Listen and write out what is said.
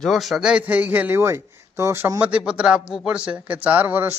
જો સગાઈ થઈ ગયેલી હોય તો સંમતિપત્ર આપવું પડશે કે 4 વર્ષ.